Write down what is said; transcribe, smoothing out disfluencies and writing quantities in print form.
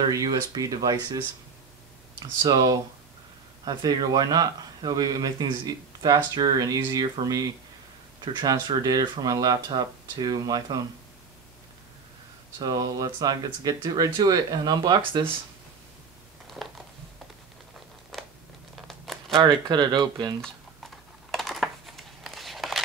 USB devices. So I figure why not? It'll make things faster and easier for me to transfer data from my laptop to my phone. So let's not get right to it and unbox this. I already cut it open.